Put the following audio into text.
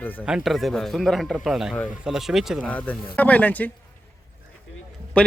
हंटरच आहे, बरं. सुंदर हंटर पळणार आहे. चला, शुभेच्छा तुम्हाला. धन्यवाद. बैलांची.